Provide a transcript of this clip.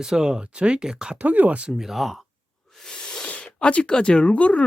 저에게 카톡이 왔습니다. 아직까지 얼굴을